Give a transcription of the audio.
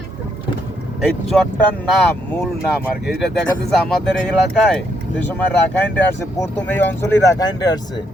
এই চরটার নাম, মূল নাম আর কি, এটা দেখা যাচ্ছে আমাদের এই এলাকায় যে সময় রাখাইনরে আসছে, প্রথম এই অঞ্চলেই রাখাইনরে আসছে।